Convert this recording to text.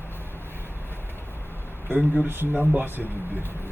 Öngörüsünden bahsedildi.